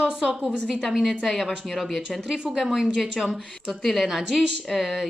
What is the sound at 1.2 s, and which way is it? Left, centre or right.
Speech, centre.